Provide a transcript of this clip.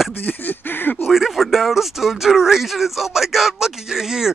Waiting for Naruto Storm Generations. Oh my god, Monkey, you're here.